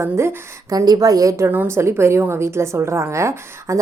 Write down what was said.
வந்து கண்டிப்பாக ஏற்றணும்னு சொல்லி பெரியவங்க வீட்டில் சொல்கிறாங்க. அந்த.